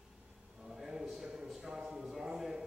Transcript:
And the Second Wisconsin was on that.